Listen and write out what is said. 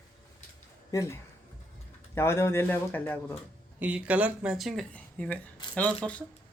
ಇರಲಿ, ಯಾವ್ದ್ಯಾವ್ದು ಎಲ್ಲಿ ಆಗ್ಬೇಕು ಅಲ್ಲೇ ಆಗೋದು. ಈ ಕಲರ್ ಮ್ಯಾಚಿಂಗ್ ಇವೆ ಎಲ್ಲ ತೋರ್ಸು.